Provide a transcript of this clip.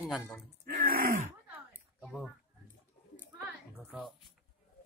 Ngan tuang. Kabo. Kau.